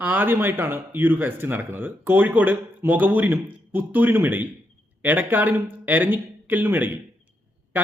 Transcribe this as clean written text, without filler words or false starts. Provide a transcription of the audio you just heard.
ആദ്യമായിട്ടാണ് ഈ ഒരു ഫെസ്റ്റ് നടക്കുന്നത്. കോഴിക്കോട് മൊകവൂരിനും പുത്തൂരിനുമിടയിൽ, എടക്കാടിനും എരഞ്ഞിക്കലിനുമിടയിൽ.